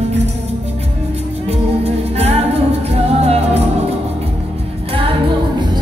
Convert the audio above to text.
I moved on. I moved.